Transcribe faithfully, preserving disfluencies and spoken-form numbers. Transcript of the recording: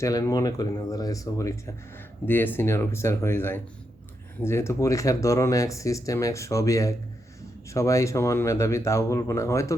Talent মনে করি না যারা এসও পরীক্ষা দিয়ে সিনিয়র অফিসার হয়ে যায়। যেহেতু পরীক্ষার ধরন এক, সিস্টেম এক, সবই এক, সবাই সমান মেধাবী তাও বলবো না, হয়তো।